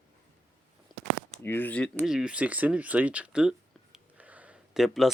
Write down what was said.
170 183 sayı çıktı. Deplas.